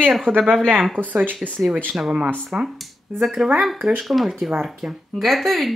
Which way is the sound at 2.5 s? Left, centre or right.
Right.